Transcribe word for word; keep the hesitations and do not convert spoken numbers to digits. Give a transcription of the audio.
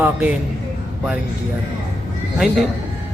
Akin, paring G R. Ay, hindi.